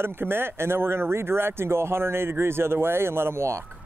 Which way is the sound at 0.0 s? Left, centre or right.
Right.